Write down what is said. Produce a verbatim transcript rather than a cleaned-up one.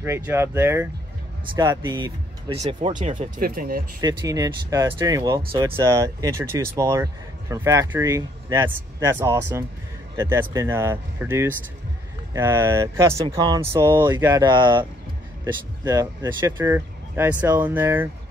Great job there. It's got the, what did you say, fourteen or fifteen? fifteen inch. fifteen inch uh, steering wheel. So it's an inch or two smaller from factory. That's, that's awesome that that's been uh, produced. Uh, custom console. You got uh, the, the, the shifter I cell in there.